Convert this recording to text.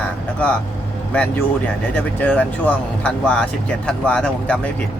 แล้วก็แมนยูเนี่ยเดี๋ยวจะไปเจอกันช่วงธันวา 17 ธันวาถ้าผมจำไม่ผิด